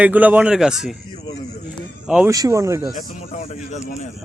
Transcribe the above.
এগুলা বনের গাছই, অবশ্যই বনের গাছ। এত মোটা মোটা কি গাছ বনে আছে?